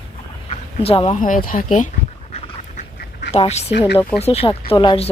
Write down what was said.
জমা হয়ে থাকে। তো আসছি হলো কচু শাক তোলার।